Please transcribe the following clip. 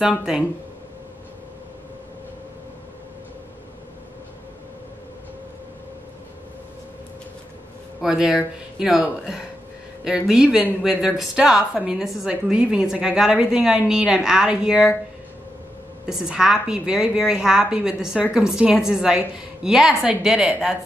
Something. Or they're, you know, they're leaving with their stuff. I mean, this is like leaving. It's like, I got everything I need. I'm out of here. This is happy, very, very happy with the circumstances. Yes, I did it.